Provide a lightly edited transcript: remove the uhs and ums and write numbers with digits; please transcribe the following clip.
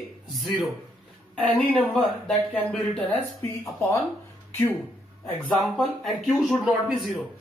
0. Any number that can be written as P upon Q. Example, and Q should not be 0.